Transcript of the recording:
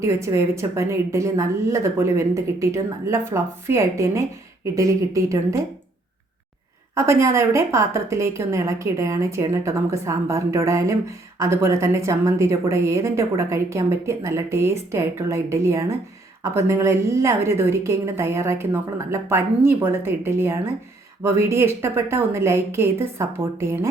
വെച്ച് വേവിച്ചപ്പോൾ തന്നെ ഇഡ്ഡലി നല്ലതുപോലെ വെന്ത് കിട്ടിയിട്ടുണ്ട്. നല്ല ഫ്ലഫി ആയിട്ട് തന്നെ ഇഡ്ഡലി കിട്ടിയിട്ടുണ്ട്. അപ്പം ഞാനവിടെ പാത്രത്തിലേക്കൊന്ന് ഇളക്കിയിടുകയാണ് ചെയ്യണം കേട്ടോ. നമുക്ക് സാമ്പാറിന്റെ കൂടെ ആയാലും അതുപോലെ തന്നെ ചമ്മന്തിയുടെ കൂടെ ഏതിന്റെ കൂടെ കഴിക്കാൻ പറ്റിയ നല്ല ടേസ്റ്റി ആയിട്ടുള്ള ഇഡ്ഡലിയാണ്. അപ്പം നിങ്ങളെല്ലാവരും ഇത് ഒരിക്കലെങ്കിലും തയ്യാറാക്കി നോക്കണം. നല്ല പഞ്ഞി പോലത്തെ ഇഡ്ഡലിയാണ്. അപ്പോൾ വീഡിയോ ഇഷ്ടപ്പെട്ടാൽ ഒന്ന് ലൈക്ക് ചെയ്ത് സപ്പോർട്ട് ചെയ്യണേ.